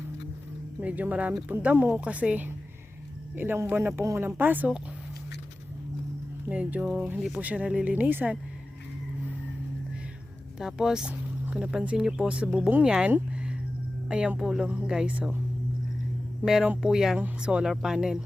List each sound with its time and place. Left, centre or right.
0.8 s a woman's voice: centre; by 4.3 s right
4.4 s a woman's voice: right
6.5 s a woman's voice: centre
10.6 s speech: centre
11.1 s vehicle: right
11.6 s speech: centre
16.4 s a woman's voice: centre
16.8 s speech: centre
17.2 s speech: centre